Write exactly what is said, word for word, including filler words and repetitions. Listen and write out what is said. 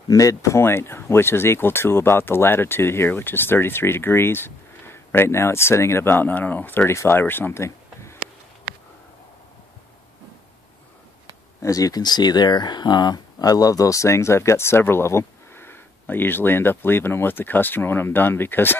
midpoint, which is equal to about the latitude here, which is thirty-three degrees. Right now it's sitting at about, I don't know, thirty-five or something. As you can see there. Uh, I love those things. I've got several of them. I usually end up leaving them with the customer when I'm done because